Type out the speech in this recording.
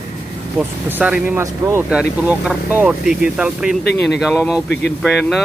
Bos besar ini Mas Bro, dari Purwokerto, digital printing ini. Kalau mau bikin banner,